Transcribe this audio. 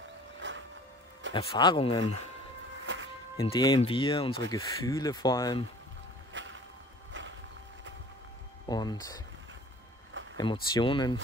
Erfahrungen, in denen wir unsere Gefühle vor allem und Emotionen